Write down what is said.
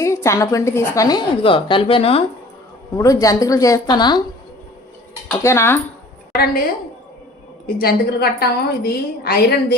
శనగపిండి తీసుకొని ఇదిగో కలిపాను. ఇప్పుడు జంతికలు చేస్తాను, ఓకేనా? చూడండి, ఈ జంతికలు కట్టాము. ఇది ఐరన్ది.